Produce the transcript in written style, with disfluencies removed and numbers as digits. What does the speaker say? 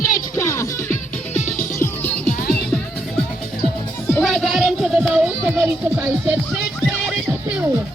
Trójeczka. Uwaga, ręce do dołu, powoli cofajcie. 3, 4, do tyłu.